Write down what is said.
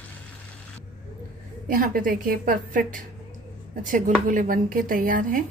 यहाँ पे देखिए परफेक्ट अच्छे गुलगुले बन के तैयार हैं।